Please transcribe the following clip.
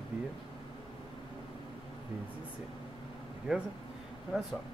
B vezes C. Beleza? Olha só.